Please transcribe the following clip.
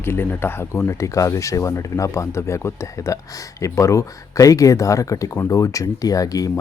ಗಿಲ್ಲಿ ನಟ ಹಾಗೂ ನಟಿ ಕಾವ್ಯ ಶೈವ ನಡುವಿನ ಬಾಂಧವ್ಯ ಗೊತ್ತೇ ಇದೆ. ಇಬ್ಬರು ಕೈಗೆ ದಾರ ಕಟ್ಟಿಕೊಂಡು ಜಂಟಿಯಾಗಿ.